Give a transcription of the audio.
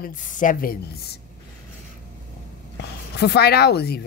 Sevens. For $5 even.